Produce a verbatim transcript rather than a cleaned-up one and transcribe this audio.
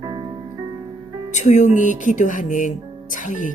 조용히 기도하는 저희의.